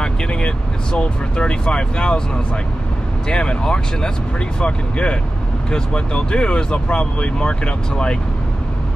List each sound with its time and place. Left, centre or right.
0.0 s vehicle: left
0.9 s speech: left